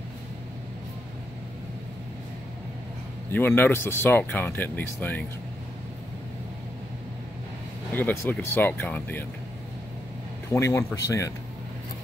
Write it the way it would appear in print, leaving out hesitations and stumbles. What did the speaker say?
You want to notice the salt content in these things. Look at this, look at the salt content. 21%.